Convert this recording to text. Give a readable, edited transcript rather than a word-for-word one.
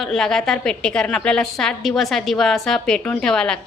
लगातार पेटते, कारण आपल्याला 7 दिवस हा दिवा असा पेटून ठेवावा लागतो.